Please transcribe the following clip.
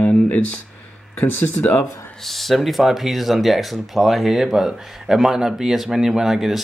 And it's consisted of 75 pieces on the actual ply here, but it might not be as many when I get it.